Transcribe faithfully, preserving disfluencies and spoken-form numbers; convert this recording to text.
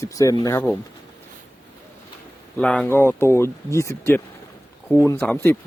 สิบ เซนนะครับผม รางก็โต ยี่สิบเจ็ด คูณ สามสิบ